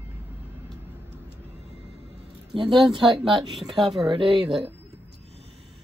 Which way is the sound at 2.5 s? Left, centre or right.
Centre.